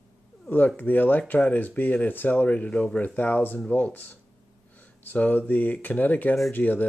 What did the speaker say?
Look, the electron is being accelerated over 1,000 volts. So the kinetic energy of the